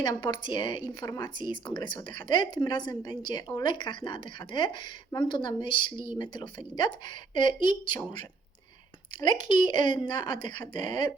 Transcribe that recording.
Porcję informacji z Kongresu ADHD. Tym razem będzie o lekach na ADHD. Mam tu na myśli metylofenidat i ciążę. Leki na ADHD.